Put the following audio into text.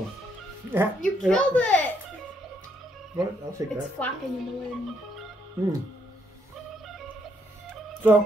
Yeah. You killed it! What? I'll take that. It's flapping in the wind. So.